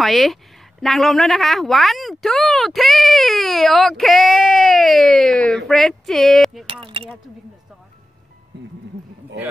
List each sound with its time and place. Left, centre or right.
0.0 s speech: centre
6.6 s keys jangling: right